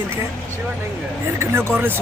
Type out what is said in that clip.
இருக்கேன். ஏற்கனவே குரல்.